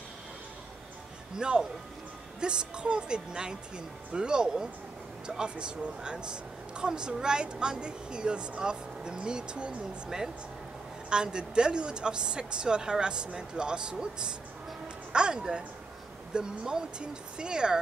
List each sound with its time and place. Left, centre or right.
1.4 s a woman's voice: centre